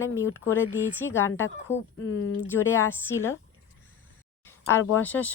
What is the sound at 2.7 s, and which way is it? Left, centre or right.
Speech, centre.